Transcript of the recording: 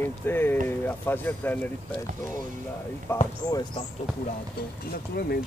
A fasi alterne, ripeto, il parco è stato curato. Naturalmente.